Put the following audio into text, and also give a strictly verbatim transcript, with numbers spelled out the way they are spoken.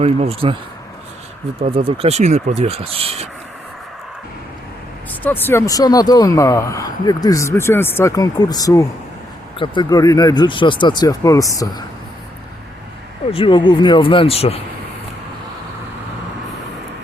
No i można, wypada do Kasiny podjechać. Stacja Mszana Dolna, niegdyś zwycięzca konkursu kategorii najbrzydsza stacja w Polsce. Chodziło głównie o wnętrze.